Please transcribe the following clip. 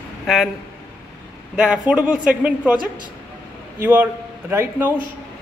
And the affordable segment project, you are right now